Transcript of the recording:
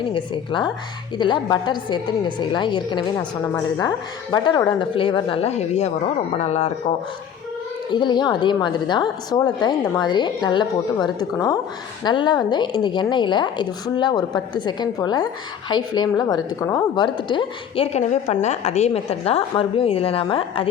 நீங்கள் சேர்க்கலாம். இதில் பட்டர் சேர்த்து நீங்கள் செய்யலாம். ஏற்கனவே நான் சொன்ன மாதிரி தான் பட்டரோட அந்த ஃப்ளேவர் நல்லா ஹெவியாக வரும், ரொம்ப நல்லாயிருக்கும். இதுலேயும் அதே மாதிரி தான் சோளத்தை இந்த மாதிரி நல்லா போட்டு வறுத்துக்கணும். நல்லா வந்து இந்த எண்ணெயில் இது ஃபுல்லாக ஒரு 10 செகண்ட் போல் ஹை ஃப்ளேமில் வறுத்துக்கணும். வறுத்துட்டு ஏற்கனவே பண்ண அதே மெத்தட் தான் மறுபடியும் இதில் நாம் அதே.